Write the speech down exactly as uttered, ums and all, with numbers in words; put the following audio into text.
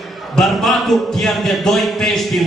Bărbatul pierde doi pești în